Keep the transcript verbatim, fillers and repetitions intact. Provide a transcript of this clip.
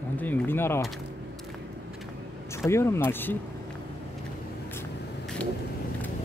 완전히 우리나라 초여름 날씨.